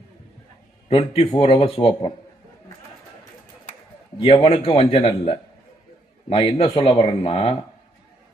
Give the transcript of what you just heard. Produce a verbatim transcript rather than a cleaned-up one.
Twenty four hours open. எவனுக்கும் வஞ்சனை இல்லை. நான் என்ன சொல்ல வரேன்னா.